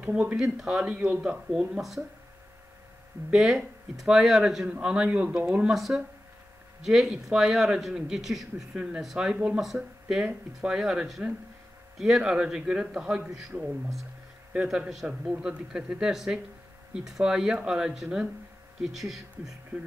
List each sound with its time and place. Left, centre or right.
0.0 s speech: centre
3.3 s speech: centre
14.5 s speech: centre